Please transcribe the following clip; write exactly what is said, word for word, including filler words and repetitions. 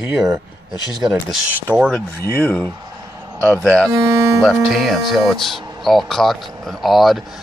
Here that she's got a distorted view of that left hand. See how it's all cocked and odd?